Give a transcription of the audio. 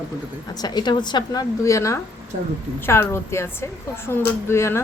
আচ্ছা, এটা হচ্ছে আপনার 2 আনা 4 রতি। 4 রতি আছে, খুব সুন্দর 2 আনা।